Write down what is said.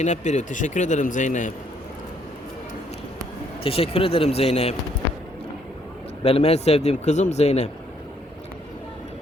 Zeynep veriyor. Teşekkür ederim Zeynep. Teşekkür ederim Zeynep. Benim en sevdiğim kızım Zeynep.